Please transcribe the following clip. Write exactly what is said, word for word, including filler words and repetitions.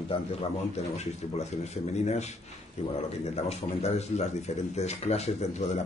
Antes Ramón, tenemos seis tripulaciones femeninas y, bueno, lo que intentamos fomentar es las diferentes clases dentro de la.